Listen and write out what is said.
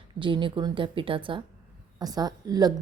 जेणेकरून त्या पिठाचा असा.